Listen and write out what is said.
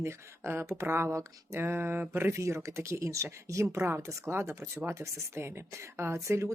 Поправок, перевірок і таке інше. Їм правда складно працювати в системі. Це люди.